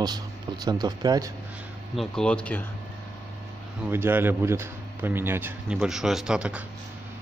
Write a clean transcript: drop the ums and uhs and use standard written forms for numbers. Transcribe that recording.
Процентов 5, но колодки в идеале будет поменять небольшой остаток.